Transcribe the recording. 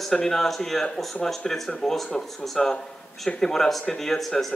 Semináři je 48 bohoslovců za všechny moravské diecéze.